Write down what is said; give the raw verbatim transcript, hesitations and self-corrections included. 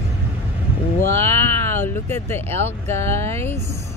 Wow, look at the elk, guys.